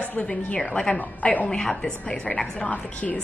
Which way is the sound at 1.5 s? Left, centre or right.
Centre.